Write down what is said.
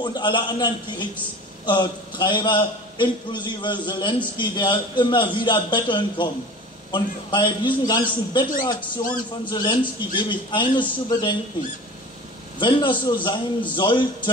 Und alle anderen Kriegstreiber, inklusive Selenskyj, der immer wieder betteln kommt. Und bei diesen ganzen Bettelaktionen von Selenskyj gebe ich eines zu bedenken. Wenn das so sein sollte,